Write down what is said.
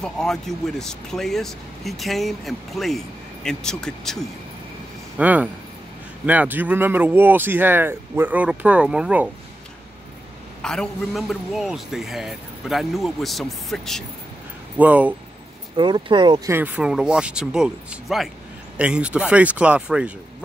Argue with his players. He came and played and took it to you. Now, do you remember the walls he had with Earl the Pearl Monroe? I don't remember the walls they had, but I knew it was some friction. Well, Earl the Pearl came from the Washington Bullets. Right. And he used to face Clyde Frazier.